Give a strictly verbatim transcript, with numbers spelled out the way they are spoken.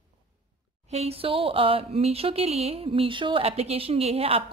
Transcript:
हे सो मीशो के लिए मीशो एप्लीकेशन ये है, आपको।